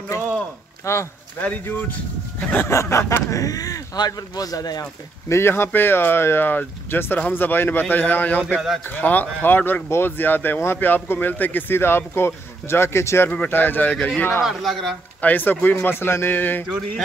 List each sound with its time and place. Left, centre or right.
0.8 s speech: left
2.7 s speech: left
5.3 s speech: left
13.3 s speech: left
14.4 s a man's voice: centre
15.2 s speech: left